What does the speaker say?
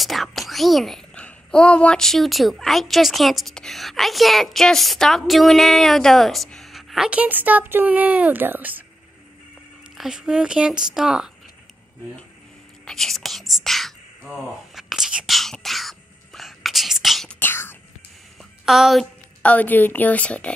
Stop playing it. Or watch YouTube. I can't just stop doing any of those. I can't stop doing any of those. I really can't stop. Yeah. I just can't stop. Oh. I just can't stop. I just can't stop. Oh, dude, you're so dead.